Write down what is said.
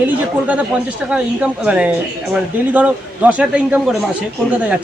Daily যে কলকাতা 50 টাকা income, মানে ডেলি ধরো 10,000 টাকা ইনকাম করে মাসে কলকাতায় যাচ্ছে।